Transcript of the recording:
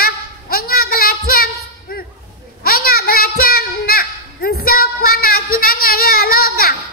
Enyi Wagalatia msiokuwa na haki, nani aliyewaloga?